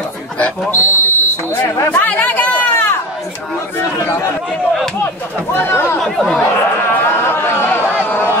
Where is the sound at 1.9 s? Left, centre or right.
Left.